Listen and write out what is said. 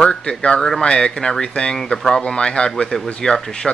Worked, it got rid of my ick and everything. The problem I had with it was you have to shut